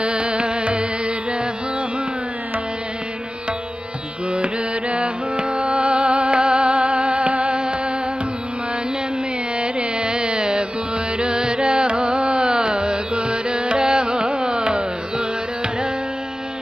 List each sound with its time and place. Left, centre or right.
0.0 s carnatic music: right
4.3 s carnatic music: right
5.6 s music: right
9.6 s carnatic music: right
10.0 s carnatic music: right